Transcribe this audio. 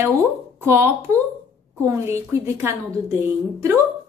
É o copo com líquido e canudo dentro.